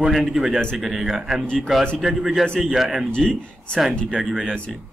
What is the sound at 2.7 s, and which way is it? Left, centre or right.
Speech, centre.